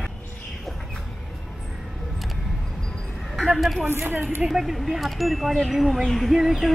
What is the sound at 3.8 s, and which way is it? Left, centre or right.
Speech, right.